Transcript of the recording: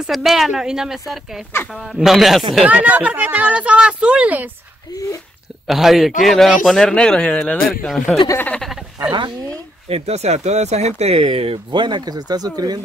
Se vean y no me acerque, por favor. No me acerque. No, no, porque tengo los ojos azules. Ay, aquí le van a poner negros y de la cerca. Ajá. Entonces, a toda esa gente buena que se está suscribiendo.